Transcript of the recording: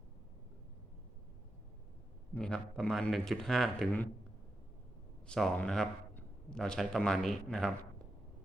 นี่ครับประมาณ 1.5 ถึง 2 นะครับ เราใช้ประมาณนี้นะครับ